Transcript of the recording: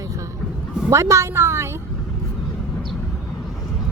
ค่ะ bye bye หน่อย.